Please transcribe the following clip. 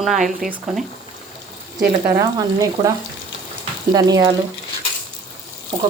Oil తీసుకొని జీలకర్ర అన్నీ కూడా, ధనియాలు, ఒక.